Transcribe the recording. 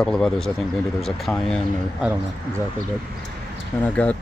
Couple of others, I think maybe there's a cayenne or I don't know exactly, but and I've got